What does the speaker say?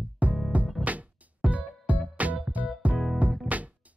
(no speech)